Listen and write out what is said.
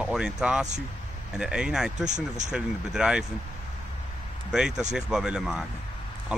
Oriëntatie en de eenheid tussen de verschillende bedrijven beter zichtbaar willen maken.